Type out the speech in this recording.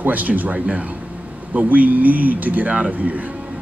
Questions right now, but we need to get out of here.